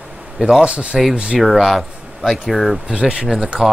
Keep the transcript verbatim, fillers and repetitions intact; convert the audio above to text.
It also saves your uh, like your position in the car.